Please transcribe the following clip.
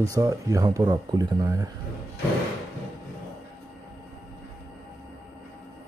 सा यहाँ पर आपको लिखना है।